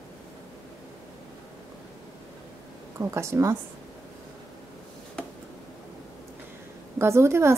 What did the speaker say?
乾かします。画像では。